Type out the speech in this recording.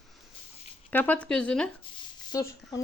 Kapat gözünü. Dur. Onu.